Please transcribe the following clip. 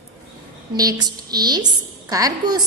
Next is cargo.